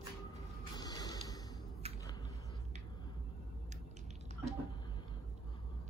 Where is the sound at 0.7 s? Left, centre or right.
Centre.